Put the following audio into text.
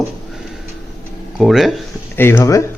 করে এইভাবে।